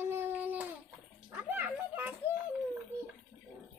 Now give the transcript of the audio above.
Tapi.